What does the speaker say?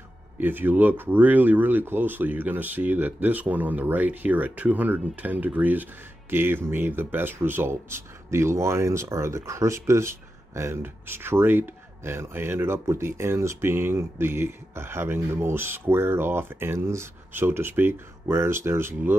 If you look really, really closely, you're going to see that this one on the right here at 210 degrees gave me the best results. The lines are the crispest and straight, and I ended up with the ends being having the most squared off ends, so to speak, whereas there's